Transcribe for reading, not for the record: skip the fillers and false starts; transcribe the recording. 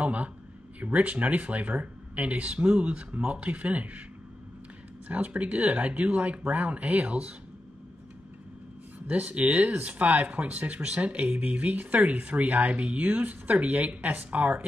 Aroma, a rich nutty flavor, and a smooth malty finish. Sounds pretty good. I do like brown ales. This is 5.6% ABV, 33 IBUs, 38 SRM.